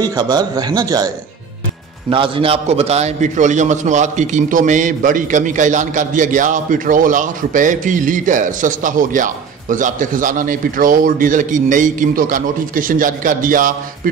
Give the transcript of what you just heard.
खबर रह न जाए। नाज़रीन, आपको बताएं, पेट्रोलियम मसनूआत की कीमतों में बड़ी कमी का ऐलान कर दिया गया। पेट्रोल 8 रुपये फी लीटर सस्ता हो गया। वज़ारत ख़ज़ाना ने पेट्रोल डीजल की नई कीमतों का नोटिफिकेशन जारी कर दिया।